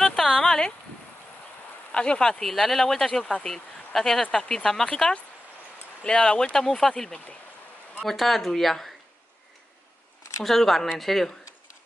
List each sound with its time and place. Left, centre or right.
0.0 s a sound: centre
1.9 s speech: centre
10.4 s speech: centre